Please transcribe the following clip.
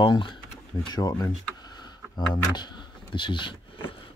Long, needs shortening, and this is